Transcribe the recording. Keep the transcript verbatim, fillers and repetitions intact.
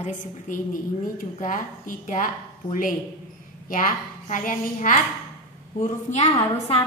Garis seperti ini, ini juga tidak boleh ya. Kalian lihat hurufnya harus sama.